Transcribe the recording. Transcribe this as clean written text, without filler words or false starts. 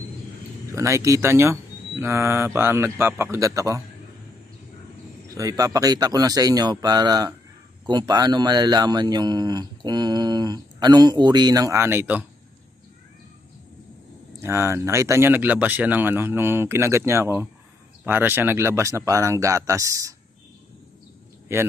So nakikita nyo na parang nagpapakagat ako. So ipapakita ko lang sa inyo para kung paano malalaman yung kung anong uri ng anay ito. Yan, nakita nyo naglabas siya ng ano, nung kinagat niya ako, para siya naglabas na parang gatas. Yan.